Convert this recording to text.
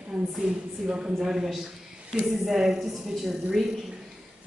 And see what comes out of it. This is just a picture of the Reek.